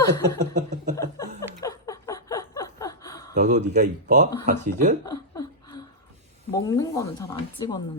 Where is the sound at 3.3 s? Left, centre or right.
Centre.